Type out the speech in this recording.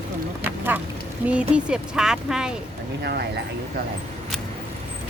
ค่ะ มีที่เสียบชาร์จให้ อันนี้เท่าไหร่ละอายุเท่าไหร่